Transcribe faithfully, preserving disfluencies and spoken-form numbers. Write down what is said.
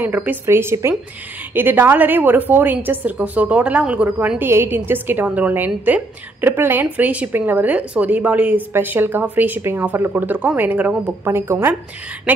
Rupees free shipping. இது டாலரே ஒரு four inches இருக்கும். ஸோ டோட்டலாக உங்களுக்கு ஒரு twenty eight inches கிட்ட வந்துடும் length. Triple nine free ஷிப்பிங்கில் வருது. ஸோ தீபாவளி ஸ்பெஷலுக்காக ஃப்ரீ ஷிப்பிங் ஆஃபரில் கொடுத்துருக்கோம். வேணுங்கிறவங்க புக் பண்ணிக்கோங்க.